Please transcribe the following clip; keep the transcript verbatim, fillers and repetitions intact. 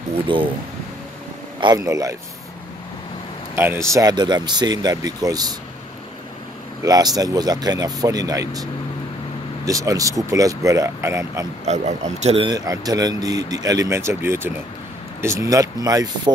Who don't have no life. And it's sad that I'm saying that because last night was a kind of funny night. This unscrupulous brother, and I'm I'm I'm, I'm telling it, I'm telling the, the elements of the earth, you know, it's not my fault.